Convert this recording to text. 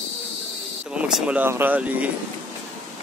Ito po magsimula ang rally.